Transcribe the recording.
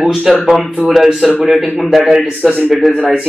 Booster pump, fuel oil circulating pump, that I'll discuss in details in IC.